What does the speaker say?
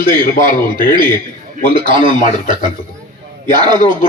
ಇರಬಾರ್ದು ಅಂತ ಹೇಳಿ ಒಂದು ಕಾನೂನು ಮಾಡಿರ್ತಕ್ಕಂಥದ್ದು. ಯಾರಾದ್ರೂ ಒಬ್ಬರು.